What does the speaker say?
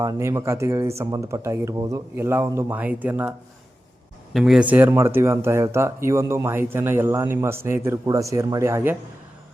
ನೇಮಕಾತಿಗಳಿಗೆ ಸಂಬಂಧಪಟ್ಟಾಗಿರ್ಬೋದು, ಎಲ್ಲ ಒಂದು ಮಾಹಿತಿಯನ್ನು ನಿಮಗೆ ಶೇರ್ ಮಾಡ್ತೀವಿ ಅಂತ ಹೇಳ್ತಾ, ಈ ಒಂದು ಮಾಹಿತಿಯನ್ನು ಎಲ್ಲ ನಿಮ್ಮ ಸ್ನೇಹಿತರು ಕೂಡ ಶೇರ್ ಮಾಡಿ. ಹಾಗೆ.